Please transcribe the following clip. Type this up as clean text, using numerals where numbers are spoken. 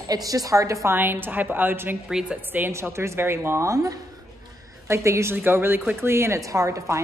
It's just hard to find hypoallergenic breeds that stay in shelters very long. Like they usually go really quickly and it's hard to find.